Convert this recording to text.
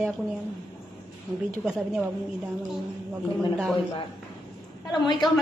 Ako niya. Mag-video ka, sabi niya, wag mong idamay. Wag kang Hindi man ako magdamay. Iba. Alam mo, ikaw.